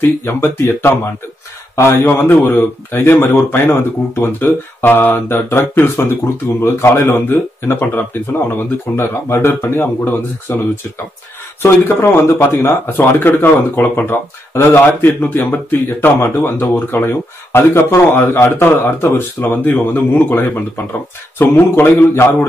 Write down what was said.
1888ஆம் ஆண்டு இவன் வந்து ஒரு இதே மாதிரி ஒரு பையனை வந்து கூப்பிட்டு வந்துட்டு அந்த ட்ரக் பில்ஸ் வந்து கொடுத்துக்கும் போது காலையில வந்து என்ன பண்றான் அப்படின்னு சொன்னா அவனை வந்து கொண்டாடுறான், மர்டர் பண்ணி அவன் கூட வந்து செக்ஸ் வச்சிருக்கான். சோ இதுக்கப்புறம் வந்து பாத்தீங்கன்னா சோ அடுக்கடுக்கா வந்து கொலை பண்றான். அதாவது 1888ஆம் ஆண்டு அந்த ஒரு கொலையும், அதுக்கப்புறம் அதுக்கு அடுத்த வருஷத்துல வந்து இவன் வந்து 3 கொலையை வந்து பண்றான். சோ 3 கொலைகள் யாரோட